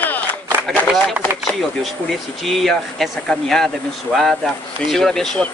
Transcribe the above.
Agradecemos a Ti, ó Deus, por esse dia, essa caminhada abençoada. Sim, Senhor, abençoa.